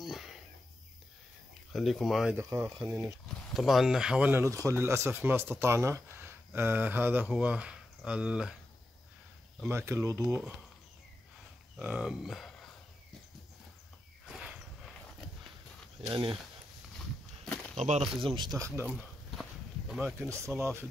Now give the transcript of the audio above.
خليكم معي دقائق، خلينا. طبعا حاولنا ندخل، للأسف ما استطعنا. هذا هو أماكن الوضوء. يعني ما بعرف إذا مستخدم أماكن الصلاة في.